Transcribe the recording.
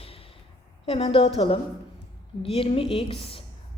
Hemen dağıtalım. 20x.